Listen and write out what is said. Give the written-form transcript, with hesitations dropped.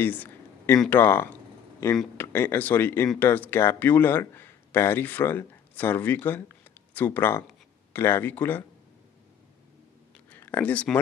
Is interscapular, peripheral, cervical, supraclavicular. And this